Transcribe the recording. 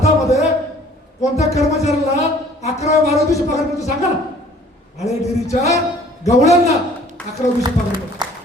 भारतामध्ये कोणत्या कर्मचाऱ्याला 11व्या 12व्या दिवशी पगार मिळतो सांगा ना. आळे डेअरीच्या गवळ्यांना 11व्या दिवशी पगार मिळतो.